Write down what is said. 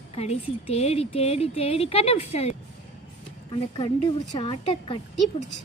கடைசி தேடி தேடி தேடி கண்டுபிடிச்சாரு. அந்த கண்டுபிடிச்ச ஆட்டை கட்டி பிடிச்சி.